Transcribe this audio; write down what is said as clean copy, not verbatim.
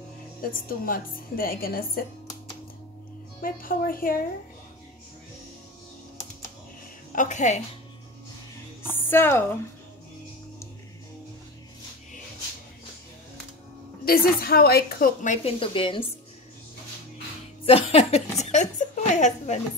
That's too much. Then I'm gonna set my power here. Okay, so this is how I cook my pinto beans. So just my husband is